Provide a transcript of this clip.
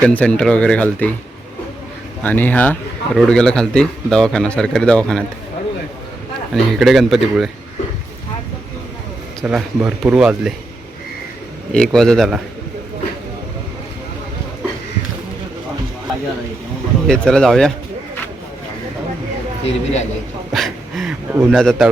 Chicken centre वगैरे खालती आणि हा रोड गेला खालती दवाखाना, सरकारी दवाखान्यात. आणि इकडे गणपतीपुळे. चला, भरपूर वाजले, 1 वाजत आला. हे चला जाऊया. उन्हाचा.